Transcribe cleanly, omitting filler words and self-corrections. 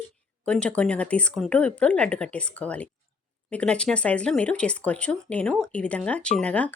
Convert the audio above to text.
కొంచెం కొంచెంగా తీసుకుంటూ ఇప్పుడు లడ్డు కట్టేసుకోవాలి. మీకు నచ్చిన సైజులో మీరు చేసుకోవచ్చు. నేను ఈ విధంగా చిన్నగా.